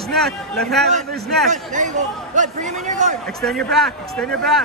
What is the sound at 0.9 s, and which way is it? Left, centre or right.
A man's voice, right.